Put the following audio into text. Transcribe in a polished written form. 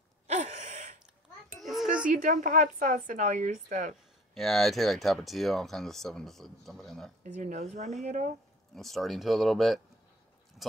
It's because you dump hot sauce in all your stuff. Yeah, I take like Tapatio, all kinds of stuff, and just like dump it in there. Is your nose running at all? It's starting to a little bit. It's